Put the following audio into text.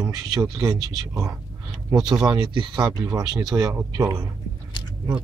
Musicie odkręcić. O, mocowanie tych kabli właśnie, co ja odpiąłem. No.